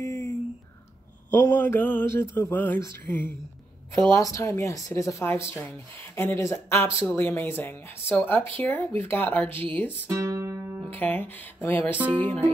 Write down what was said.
Oh my gosh, it's a 5-string. For the last time, yes, it is a 5-string, and it is absolutely amazing. So up here, we've got our G's, okay? Then we have our C and our